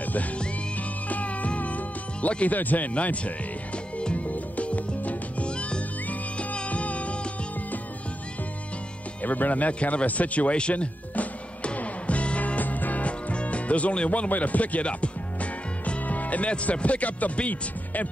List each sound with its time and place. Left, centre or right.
0.0 s music: left
2.4 s speech: left
4.0 s music: left
9.2 s music: left
13.3 s music: left
16.7 s speech: left